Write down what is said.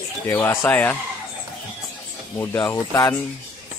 Dewasa ya. Muda hutan.